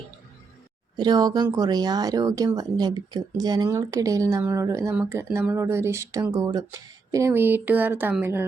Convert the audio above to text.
രോഗം കുറയും, ആരോഗ്യം ലഭിക്കും. ജനങ്ങൾക്കിടയിൽ നമ്മളോടൊരിഷ്ടം കൂടും. പിന്നെ വീട്ടുകാർ തമ്മിലുള്ള.